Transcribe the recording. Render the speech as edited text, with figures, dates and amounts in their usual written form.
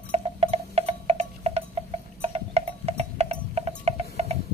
(no speech)